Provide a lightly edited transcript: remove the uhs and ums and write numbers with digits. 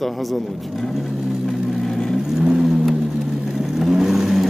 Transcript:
Газануть.